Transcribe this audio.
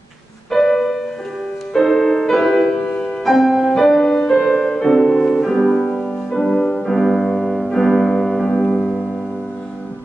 (no speech)